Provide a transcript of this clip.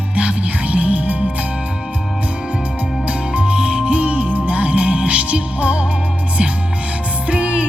Давніх літ. І нарешті ось.